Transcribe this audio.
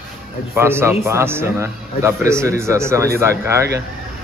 A Passo a passo, né? Da pressurização ali da carga.